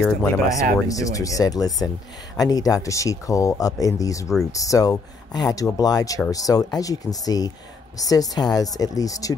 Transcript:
One of my sorority sisters said, listen, I need Dr. Shecole up in these roots. So I had to oblige her. So as you can see, sis has at least two